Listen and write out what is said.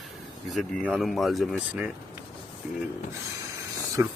Bize dünyanın malzemesini sırf